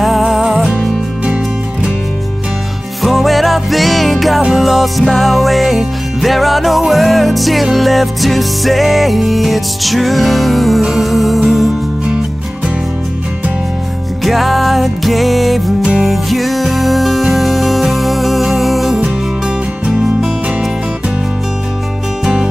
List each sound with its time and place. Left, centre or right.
0.0 s music: centre
1.2 s music: right
3.0 s music: centre
14.2 s music: centre
22.2 s music: centre